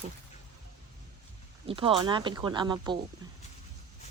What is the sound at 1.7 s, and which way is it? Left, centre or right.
Speech, centre.